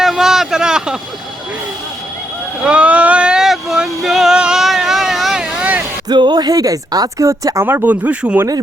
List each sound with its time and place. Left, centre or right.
0.0 s a sound: centre
2.6 s vehicle: centre
6.1 s speech: right
7.3 s speech: right
7.9 s speech: centre